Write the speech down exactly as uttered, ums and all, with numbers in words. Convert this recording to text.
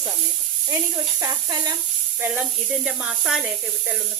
സമയം എനിക്കൊരു ശകലം വെള്ളം ഇതിന്റെ മസാലയൊക്കെ വിട്ടലൊന്ന്.